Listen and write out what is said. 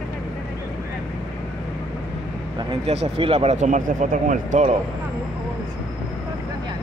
La gente hace fila para tomarse foto con el toro.